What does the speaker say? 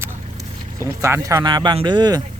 สงสารชาวนาบ้างเด้อ